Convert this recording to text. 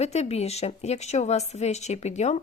Робити більше, якщо у вас вищий підйом.